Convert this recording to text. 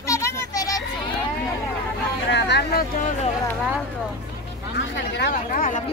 Tenemos derecho. Grabarlo todo, grabarlo. Ángel, graba, graba.